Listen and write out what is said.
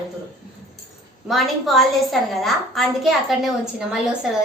Morning పాలు చేస్తాను కదా, అందుకే అక్కడనే ఉంచిన, మళ్ళీ వస్తారు.